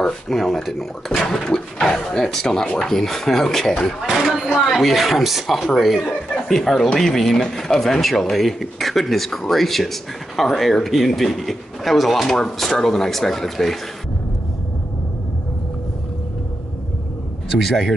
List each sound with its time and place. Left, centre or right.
0.0 s speech: centre
1.2 s speech: centre
4.1 s speech: centre
4.6 s speech: centre
17.5 s speech: centre